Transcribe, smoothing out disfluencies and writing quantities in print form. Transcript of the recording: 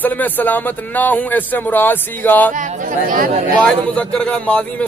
असल में सलामत ना हूँ, इससे मुराद सीगा वाहिद मुज़क्कर का माजी में।